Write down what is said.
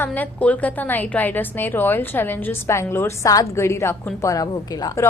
सामन्यात Kolkata night रायडर्सने royal challengers Bangalore 7 गडी राखून पराभव केला.